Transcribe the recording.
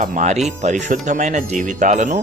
మారి పరిశుద్ధమైన జీవితాలను.